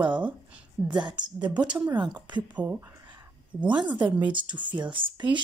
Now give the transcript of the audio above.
Well, that the bottom rank people, once they're made to feel special.